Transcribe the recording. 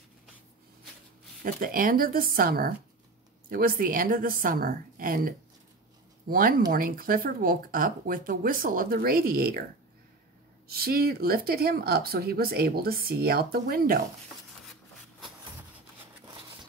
At the end of the summer, it was the end of the summer, and one morning Clifford woke up with the whistle of the radiator. She lifted him up so he was able to see out the window.